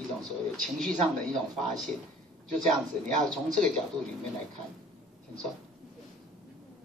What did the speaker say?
一种所谓的情绪上的一种发泄，就这样子。你要从这个角度里面来看，请说。